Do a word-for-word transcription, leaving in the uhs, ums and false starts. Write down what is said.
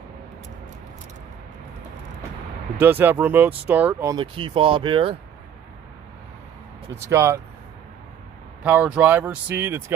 It does have remote start on the key fob here. It's got power driver's seat. It's got